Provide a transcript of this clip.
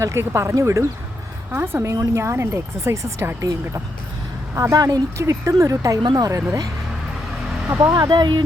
നിങ്ങൾക്കേക്ക് പറഞ്ഞു വിടും. ആ സമയം കൊണ്ട് ഞാൻ എന്റെ എക്സസൈസ് സ്റ്റാർട്ട് ചെയ്യും കേട്ടോ. അതാണ് എനിക്ക് കിട്ടുന്നൊരു ടൈമെന്ന് പറയുന്നത്. അപ്പോൾ അത്.